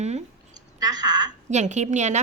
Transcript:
นะคะ อย่างคลิปเนี้ยนะ